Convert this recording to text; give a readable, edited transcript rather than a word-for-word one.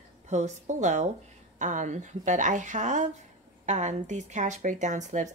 post below. But I have these cash breakdown slips.